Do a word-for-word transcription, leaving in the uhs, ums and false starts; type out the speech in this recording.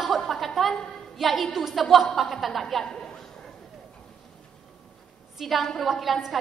Sahut pakatan, iaitu sebuah pakatan rakyat. Sidang perwakilan sekali.